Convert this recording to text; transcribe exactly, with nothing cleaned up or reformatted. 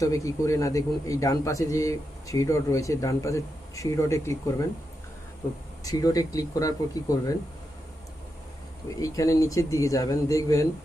হবে কি করে না, দেখুন এই ডান পাশে যে থ্রি ডট রয়েছে, ডান পাশে থ্রি ডটে ক্লিক করবেন। তো থ্রি ডটে ক্লিক করার পর কি করবেন, তো এইখানে নিচের দিকে যাবেন, দেখবেন।